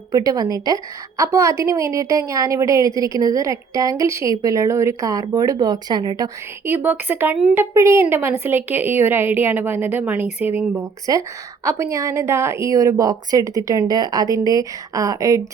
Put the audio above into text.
Output വന്നിട്ട്. അപ്പോൾ അതിന് വേണ്ടിയിട്ട് ഞാനിവിടെ എടുത്തിരിക്കുന്നത് റെക്റ്റാങ്കിൾ ഷേപ്പിലുള്ള ഒരു കാർഡ്ബോർഡ് ബോക്സാണ് കേട്ടോ. ഈ ബോക്സ് കണ്ടപ്പോഴേ എന്റെ മനസ്സിലേക്ക് ഈ ഒരു ഐഡിയ ആണ് വന്നത്, മണി സേവിങ് ബോക്സ്. അപ്പോൾ ഞാനിതാ ഈ ഒരു ബോക്സ് എടുത്തിട്ടുണ്ട്. അതിന്റെ എഡ്ജ്.